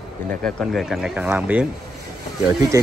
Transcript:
Thì là các con người càng ngày càng làm biếng. Thì ở phía trên.